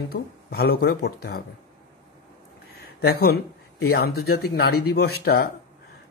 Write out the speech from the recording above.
কিন্তু ভালো করে পড়তে হবে। এখন এই আন্তর্জাতিক নারী দিবসটা।